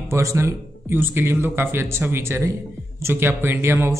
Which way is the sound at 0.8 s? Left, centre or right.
Right.